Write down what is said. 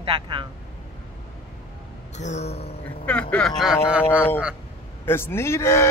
.com. Girl, it's needed.